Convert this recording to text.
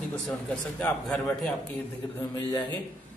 को सेवन कर सकते हैं। आप घर बैठे आपके इर्द गिर्द में मिल जाएंगे।